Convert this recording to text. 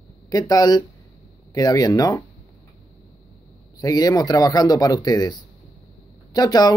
¿Qué tal? Queda bien, ¿no? Seguiremos trabajando para ustedes. Chau, chau.